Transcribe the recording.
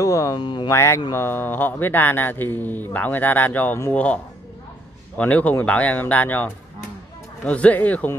Ngoài anh mà họ biết đan thì bảo người ta đan cho, mua họ. Còn nếu không thì bảo em đan cho. Nó dễ không.